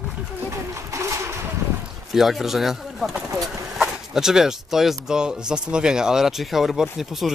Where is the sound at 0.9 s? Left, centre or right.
Right.